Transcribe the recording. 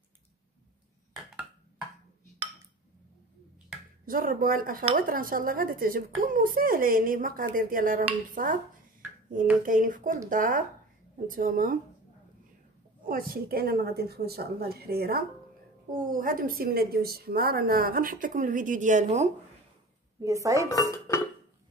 جربوها الأخوات، راه ان شاء الله غادي تعجبكم وسهلة، يعني المقادير ديالها راهم بساط، يعني كاينين في كل دار نتوما. وهادشي اللي كاين. أنا غادي نخوي ان شاء الله الحريره، وهادو مسمنات ديال الشحمه أنا غنحط لكم الفيديو ديالهم اللي صايبت.